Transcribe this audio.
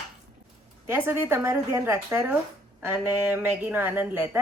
ત્યાં સુધી તમારું ધ્યાન રાખતા રહો અને મેગીનો આનંદ લેતા.